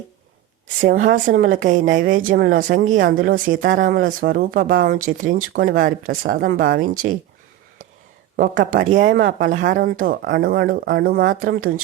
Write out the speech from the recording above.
సింహాసనములకై నైవేద్యములను నొసంగి అందులో సీతారాముల స్వరూప భావం చిత్రించుకొని వారి ప్రసాదం భావించి ఒక్క పర్యాయం ఆ పలహారంతో అణుమాత్రం.